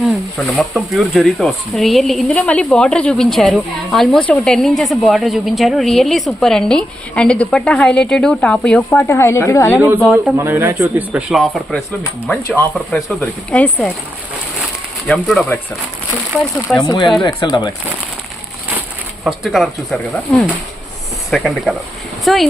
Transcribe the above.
చూడండి, మొత్తం ప్యూర్ జరీతో వస్తుంది. రియల్లీ, ఇందులో మళ్ళీ బార్డర్ చూపించారు. ఆల్మోస్ట్ ఒక 10 ఇంచెస్ బార్డర్ చూపించారు. రియల్లీ సూపర్ అండి. And dupatta highlighted, top yoke part highlighted, అలానే బాటమ్. మన Vinayaka Chavithi special offer price లో మీకు మంచి ఆఫర్ ప్రైస్ లో దొరికింది. Yes sir. M to XXL. Super super. M, L, XL, XXL. First colour చూసారు కదా, second colour. So.